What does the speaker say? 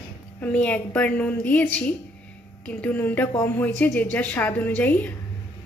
আমি একবার নুন দিয়েছি, কিন্তু নুনটা কম হয়েছে, যে যার স্বাদ অনুযায়ী।